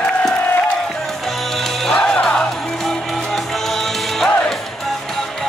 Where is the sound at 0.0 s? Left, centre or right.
Centre.